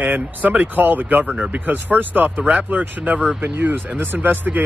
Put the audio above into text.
And somebody call the governor, because first off, the rap lyrics should never have been used, and this investigation.